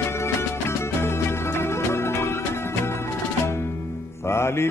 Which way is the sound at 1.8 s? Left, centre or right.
Left.